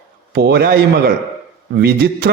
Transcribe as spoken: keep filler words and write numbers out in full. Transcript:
പോരായ്മകൾ വിചിത്ര.